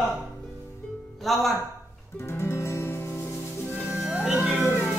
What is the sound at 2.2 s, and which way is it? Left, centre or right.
Music, left.